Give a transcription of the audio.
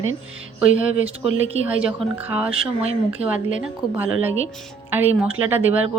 ওইভাবে পেস্ট করলে কি হয়, যখন খাওয়ার সময় মুখে বাঁধলে না খুব ভালো লাগে। আর এই মশলাটা দেওয়ার পর।